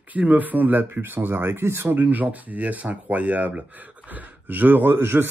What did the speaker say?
Qui me font de la pub sans arrêt, qui sont d'une gentillesse incroyable. Je